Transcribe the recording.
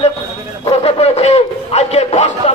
খসে পড়েছে। আজকে বস্তা।